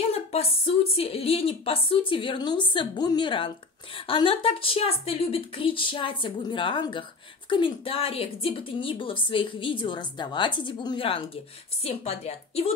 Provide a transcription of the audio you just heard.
Лене, по сути, вернулся бумеранг. Она так часто любит кричать о бумерангах в комментариях, где бы то ни было в своих видео, раздавать эти бумеранги всем подряд. И вот